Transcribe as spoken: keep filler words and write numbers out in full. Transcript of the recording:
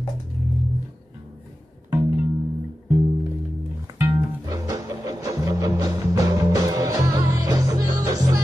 (no speech)